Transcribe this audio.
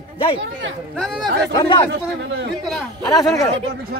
যাই। আরে আসেন।